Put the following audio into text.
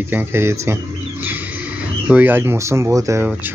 हैं, खैरियत से हैं? तो ये आज मौसम बहुत अच्छा।